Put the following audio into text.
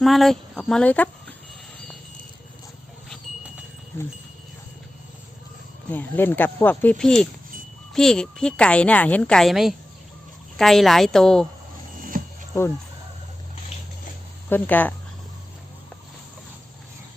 มาเลย ออกมาเลยครับ เนี่ยเล่นกับพวกพี่พี่ไก่เนี่ย เห็นไก่ไหม ไก่หลายโต คุณ เพิ่นกะ